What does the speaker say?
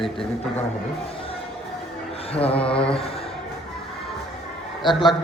এটা বিক্রি করা হবে। 1 লাখ।